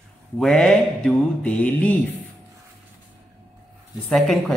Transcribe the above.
Where do they live? The second